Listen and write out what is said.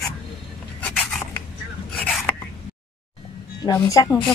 Rồi mình sắc.